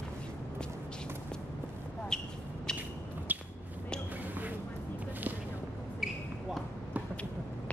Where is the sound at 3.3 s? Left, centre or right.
Right.